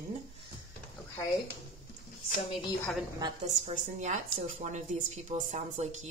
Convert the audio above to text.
Okay, so maybe you haven't met this person yet. So if one of these people sounds like